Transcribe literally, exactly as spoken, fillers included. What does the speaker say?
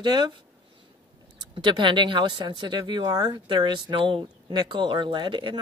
Depending how sensitive you are, there is no nickel or lead in